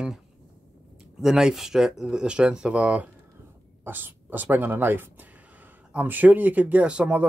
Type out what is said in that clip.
The knife, the strength of a spring on a knife. I'm sure you could get some other